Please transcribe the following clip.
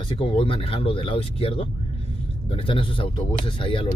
Así como voy manejando del lado izquierdo, donde están esos autobuses ahí a lo